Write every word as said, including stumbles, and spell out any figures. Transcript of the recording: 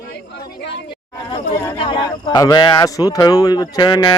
હવે આ શું થયું છે ને?